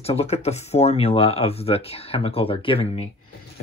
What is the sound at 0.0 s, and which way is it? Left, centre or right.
Speech, left.